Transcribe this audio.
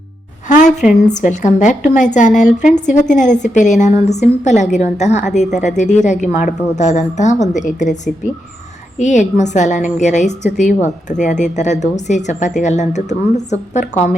Hi friends, welcome back to my channel. Friends, ಇವತ್ತಿನ ರೆಸಿಪಿಯಲ್ಲಿ ನಾನೊಂದು simple ಆಗಿರುವಂತಹ, ಅದೇ ಥರ ದಿಢೀರಾಗಿ ಮಾಡಬಹುದಾದಂತಹ ಒಂದು ಎಗ್ ರೆಸಿಪಿ. ಈ ಎಗ್ ಮಸಾಲ ನಿಮಗೆ ರೈಸ್ ಜೊತೆಯೂ ಆಗ್ತದೆ, ಅದೇ ಥರ ದೋಸೆ, ಚಪಾತಿಗಲ್ಲಂತೂ ತುಂಬ ಸೂಪರ್.